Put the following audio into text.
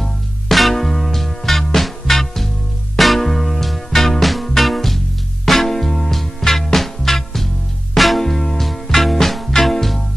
(no speech)